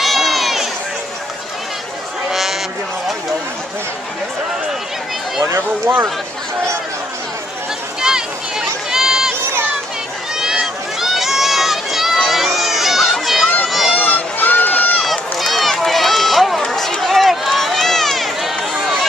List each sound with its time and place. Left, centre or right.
0.0 s a sound: centre
5.6 s speech: right
8.0 s run: centre
11.0 s run: centre
12.3 s crowd: centre
13.7 s a sound: centre
13.9 s a sound: left
14.7 s run: left
15.0 s run: centre